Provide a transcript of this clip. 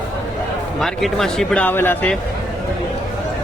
માર્કેટમાં શીપડા આવેલા છે.